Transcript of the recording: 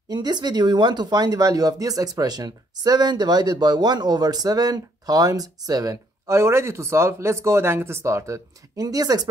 In this video, we want to find the value of this expression, 7 divided by 1 over 7 times 7. Are you ready to solve? Let's go ahead and get started. In this expression,